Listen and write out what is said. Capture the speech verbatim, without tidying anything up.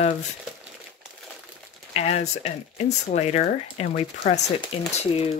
As an insulator, and we press it into